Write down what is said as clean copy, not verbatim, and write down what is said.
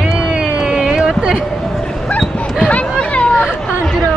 에이, 어때? 간지러워. 간지러워.